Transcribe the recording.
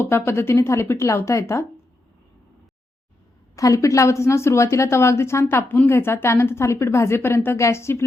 सोप्या पद्धतीने थालीपीठ लावता येतात. थालीपीठ लावत असताना सुरुवातीला तवा अगदी छान तापवून घ्यायचा. त्यानंतर थालीपीठ भाजेपर्यंत गॅसची